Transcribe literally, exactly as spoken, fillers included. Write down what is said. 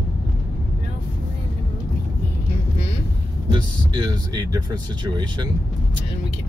No food in the movie theater. Mm-hmm. This is a different situation. And we can.